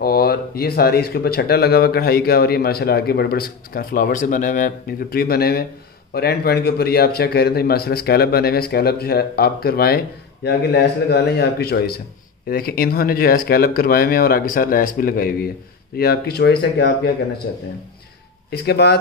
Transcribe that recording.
और ये सारी इसके ऊपर छट्टा लगा हुआ कढ़ाई का, और ये माशाल्लाह आगे बड़े बड़े फ्लावर से बने हुए हैं, इनके ट्री बने हुए हैं। और एंड पॉइंट के ऊपर ये आप चेक करें तो ये माशाल्लाह स्कैलप बने हुए हैं। स्कैलप जो है आप करवाएं या आगे लैस लगा लें, ये आपकी चॉइस है। ये देखिए इन्होंने जो है स्कैलप करवाए हुए हैं और आगे साथ लैस भी लगाई हुई है, तो ये आपकी चॉइस है कि आप क्या करना चाहते हैं। इसके बाद।